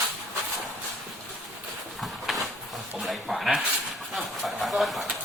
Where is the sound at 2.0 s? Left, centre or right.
Centre.